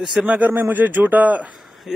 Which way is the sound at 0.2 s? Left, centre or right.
Right.